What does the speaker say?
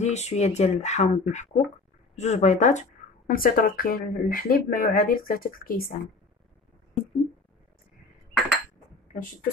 شوية ديال الحامض محكوك، جوج بيضات، ونص لتر الحليب ما يعادل 3 الكيسان. كنشدو.